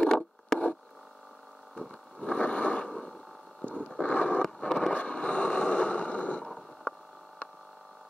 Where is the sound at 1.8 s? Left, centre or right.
Centre.